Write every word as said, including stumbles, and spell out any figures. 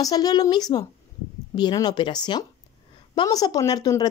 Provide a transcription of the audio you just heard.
Salió lo mismo. ¿Vieron la operación? Vamos a ponerte un